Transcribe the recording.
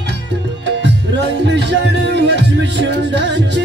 رنګ مې ژړ وچ مې شونډان چې.